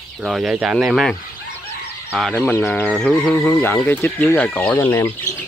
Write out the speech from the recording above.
Rồi vậy chào anh em ha. Để mình hướng dẫn cái chích dưới gai cổ cho anh em.